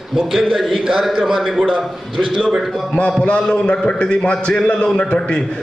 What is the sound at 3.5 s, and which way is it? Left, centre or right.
A man's voice, left.